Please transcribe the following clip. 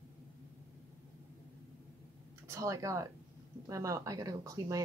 That's all I got. I'm out. I gotta go clean my